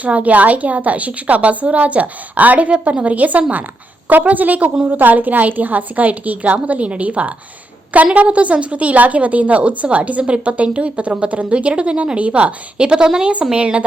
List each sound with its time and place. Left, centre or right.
0.0 s a woman's voice: right